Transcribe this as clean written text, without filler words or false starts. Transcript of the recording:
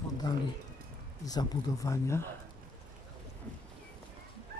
Oddali zabudowania.